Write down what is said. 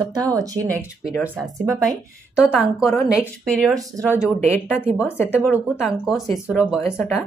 ସପ୍ତାହ ଅଛି next periods ଆସିବା ପାଇଁ, ତ ତାଙ୍କର ନେକ୍ସଟ ପିରିୟଡ଼୍ସର ଯେଉଁ ଡେଟ୍ଟା ଥିବ, ସେତେବେଳକୁ ତାଙ୍କ ଶିଶୁର ବୟସଟା।